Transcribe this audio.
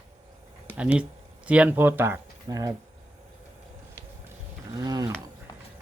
อันนี้เซียนโพตากนะครับ อ้าว